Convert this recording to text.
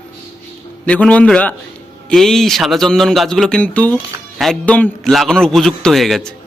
দেখুন বন্ধুরা, এই সাদা চন্দন গাছগুলো কিন্তু একদম লাগানোর উপযুক্ত হয়ে গেছে।